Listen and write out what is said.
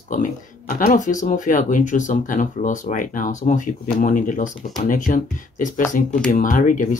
Coming. I kind of feel some of you are going through some kind of loss right now. Some of you could be mourning the loss of a connection. This person could be married. There is